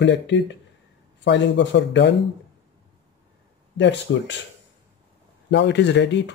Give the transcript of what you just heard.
Connected, filing buffer done. That's good. Now it is ready to